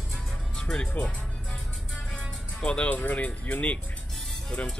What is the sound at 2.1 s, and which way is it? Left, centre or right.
Speech, left.